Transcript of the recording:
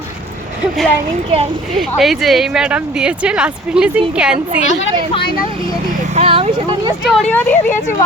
Planning cancel. এই যে এই ম্যাডাম দিয়েছে last finishing cancel. Final দিয়ে দিয়েছি। হ্যাঁ, আমি সেটা নিয়ে স্টোরিও দিয়ে দিয়েছি।